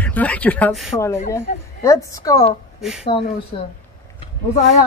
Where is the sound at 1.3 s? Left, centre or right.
Centre.